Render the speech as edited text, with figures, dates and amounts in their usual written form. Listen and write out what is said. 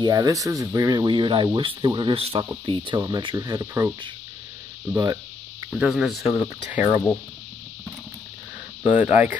Yeah, this is very weird. I wish they would have just stuck with the Toa Metru head approach, but it doesn't necessarily look terrible. But I